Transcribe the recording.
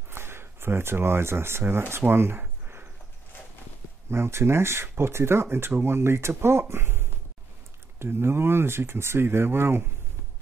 fertilizer. So that's one mountain ash potted up into a 1 litre pot. Do another one, as you can see they're well